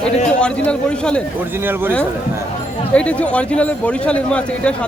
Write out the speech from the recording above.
এটা কি অরিজিনাল বরিশালের? অরিজিনাল বরিশালের, হ্যাঁ। এইটা হচ্ছে অরিজিনাল বরিশালের মাছ। এটা।